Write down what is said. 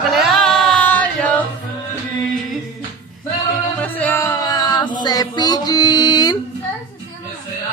Cumpleaños feliz. Que sea Cepillín.